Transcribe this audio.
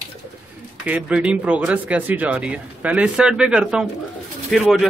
कि breeding progress कैसी जा रही है। पहले इस साइड पे करता हूँ, फिर वो जो।